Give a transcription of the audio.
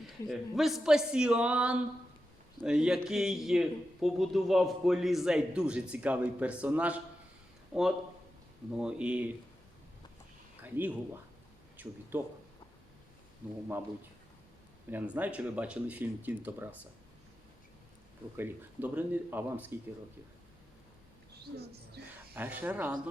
Веспасіан, який побудував Колізей, дуже цікавий персонаж. От. Ну і Калігула, чобіток. Ну, мабуть, я не знаю, чи ви бачили фільм Тінто Браса про Калігулу. Добре, не... А вам скільки років? А ще рано.